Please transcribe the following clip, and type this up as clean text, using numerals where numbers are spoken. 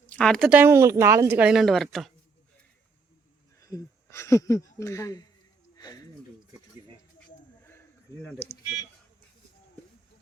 அடுத்த டைம் உங்களுக்கு நாலஞ்சு களிநண்டு வரட்டும். இந்தாங்க. கட்டிக்கிறேன், களிநண்டை கட்டிக்கிறேன்.